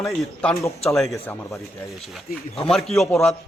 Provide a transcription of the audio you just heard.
এই তাণ্ডব চালায় গেছে আমার বাড়িতে এসে। আমার কি অপরাধ?